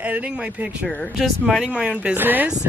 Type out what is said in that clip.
Editing my picture, just minding my own business.